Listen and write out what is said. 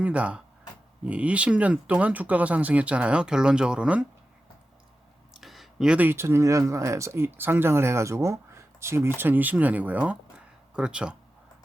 20년 동안 주가가 상승했잖아요. 결론적으로는 얘도 2001년 상장을 해가지고 지금 2020년이고요. 그렇죠.